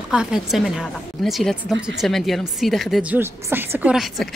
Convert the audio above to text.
تلقاها في هذا الثمن هذا. بناتي الا تصدمتوا الثمن ديالهم، السيدة خدات جوج، بصحتك وراحتك.